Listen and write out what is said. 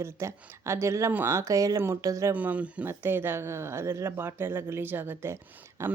ಇರುತ್ತೆ. ಅದೆಲ್ಲ ಆ ಕೈಯಲ್ಲೇ ಮುಟ್ಟಿದ್ರೆ ಮತ್ತೆ ಇದಾಗ ಅದೆಲ್ಲ ಬಾಟ್ಲೆಲ್ಲ ಗಲೀಜಾಗುತ್ತೆ.